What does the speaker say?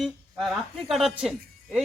রাত্রি কাটাচ্ছেন। এই।